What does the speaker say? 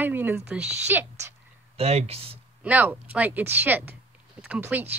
Is the shit. Thanks. No, like, it's shit. It's complete.